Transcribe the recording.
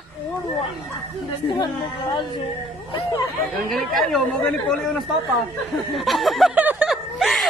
Daghan mo kaso. Gani kayo, mo gani polio na papa.